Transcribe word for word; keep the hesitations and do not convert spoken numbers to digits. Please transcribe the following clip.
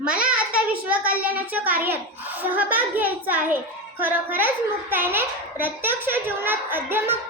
मला आता विश्वकल्याणाच्या कार्यात सहभाग घ्यायचा आहे. खरोखरच मुक्ताईने प्रत्यक्ष जीवनात अध्यात्मिक.